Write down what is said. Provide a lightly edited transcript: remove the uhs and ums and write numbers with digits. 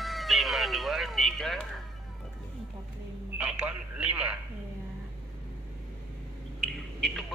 523 45. 45. Iya. Itu.